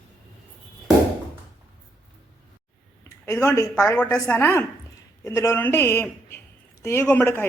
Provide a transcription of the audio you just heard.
ఇదిగోండి పగలగొట్టేసానా. ఇందులో నుండి తీయ గుమ్మడికాయ.